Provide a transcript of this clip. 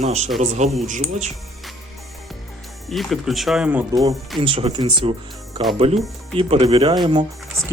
Наш розгалуджувач і підключаємо до іншого кінцю кабелю і перевіряємо, скільки.